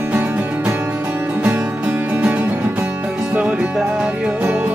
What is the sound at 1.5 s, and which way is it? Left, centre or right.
Music, right.